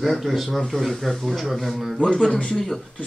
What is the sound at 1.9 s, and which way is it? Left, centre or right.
Speech, centre.